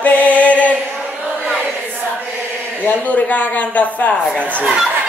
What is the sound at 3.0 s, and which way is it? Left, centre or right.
Speech, left.